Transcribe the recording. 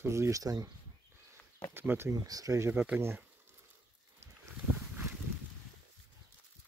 Todos os dias tenho tomatinho cereja para apanhar.